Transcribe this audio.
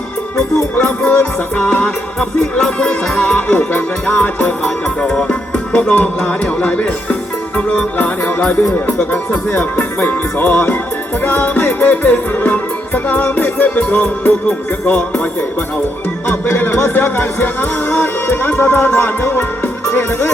ลูกทุ่งลำเพลินสกาลำซิ่งลำเพลินสกาโอ้แฟนแฟนยาเชิญมาจับดองพวกน้องลาแนวลายเบ้ พวกน้องลาแนวลายเบ้ก็กันแซ่บๆไม่มีสอนสกาไม่เคยเป็นรองสกาไม่เคยเป็นรองลูกทุ่งเสียงทองไว้ใจบ้านเอาเอาไปเลยละว่าเสียการเสียงานเป็นงานสถานทานเนื้อ เฮ้ยเอ้ย